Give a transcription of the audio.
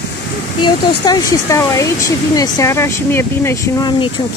Eu tot stau și stau aici și vine seara și mi-e bine și nu am niciun